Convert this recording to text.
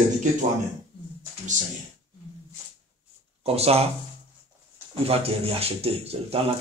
Dédiquer toi-même le Seigneur. Comme ça, il va te réacheter. C'est le temps là.